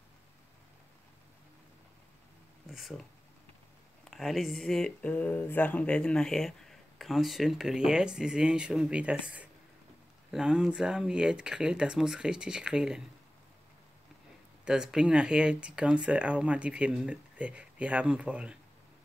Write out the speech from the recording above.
So. Alle diese Sachen werden nachher ganz schön püriert. Sie sehen schon, wie das langsam jetzt grillt. Das muss richtig grillen. Das bringt nachher die ganze Aroma, die wir haben wollen.